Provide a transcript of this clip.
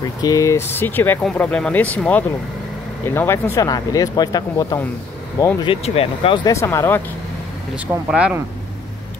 Porque se tiver com problema nesse módulo, ele não vai funcionar, beleza? Pode estar com o botão bom do jeito que tiver. No caso dessa Amarok, eles compraram.